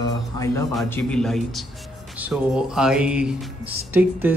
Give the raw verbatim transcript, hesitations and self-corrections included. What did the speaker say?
Uh, I love R G B lights, so I stick this.